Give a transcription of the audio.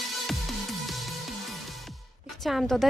Chciałam dodać,